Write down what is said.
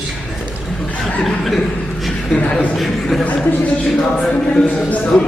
Ale to się robiło.